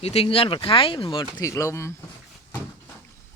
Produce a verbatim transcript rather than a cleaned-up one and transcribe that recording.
อยู่ที่เฮือนบัดไข่มันบ่ถึกลม.